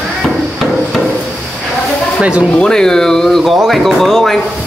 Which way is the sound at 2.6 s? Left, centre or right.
Centre.